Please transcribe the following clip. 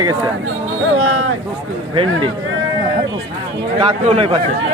গেছে ভেন্ডি, কাকরোল ওই পাশে।